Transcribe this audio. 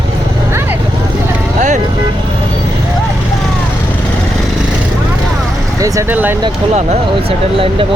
এই সাইডের লাইনটা খোলা না, ওই সাইডের লাইনটা।